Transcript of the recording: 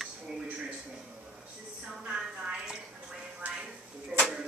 It's totally transformed my life. Is so non-diet, a way of life. The program.